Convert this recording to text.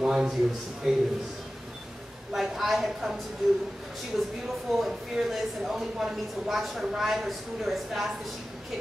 Reminds you of cicadas. Like I had come to do. She was beautiful and fearless and only wanted me to watch her ride her scooter as fast as she could kick.